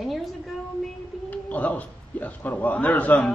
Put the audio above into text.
10 years ago, maybe? Oh, that was, yeah, it's quite a while. And there's